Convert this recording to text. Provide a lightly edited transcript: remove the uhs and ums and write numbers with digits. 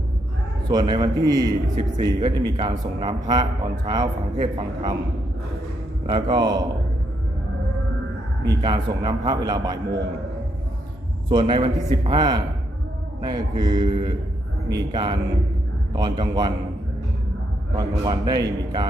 ส่วนในวันที่ 14 ก็จะมีการส่งน้ำพระตอนเช้าฟังเทศน์ฟังธรรม แล้วก็ มีการส่งน้ำพระเวลาบ่ายโมง ส่วนในวันที่ 15 นั่นก็คือ มีการ ตอนกลางวันได้มีการ